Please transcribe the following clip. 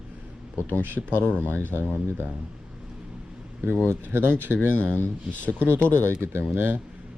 보통 18호를 많이 사용합니다. 그리고 해당 채비에는 스크류 도래가 있기 때문에.